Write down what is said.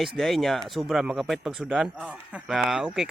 Day nya sobra makapait pagsudan. Na okay.